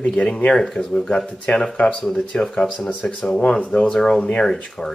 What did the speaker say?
Be getting married, because we've got the Ten of Cups with the Two of Cups and the Six of Wands. Those are all marriage cards.